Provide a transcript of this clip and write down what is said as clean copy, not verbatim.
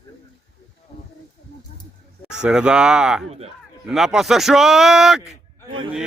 Середа. На пасашок! Ні.